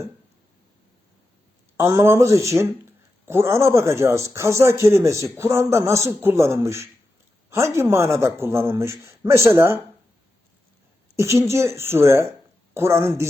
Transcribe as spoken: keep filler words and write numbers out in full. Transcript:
Anlamamız için Kur'an'a bakacağız. Kaza kelimesi Kur'an'da nasıl kullanılmış? Hangi manada kullanılmış? Mesela ikinci sure Kur'an'ın.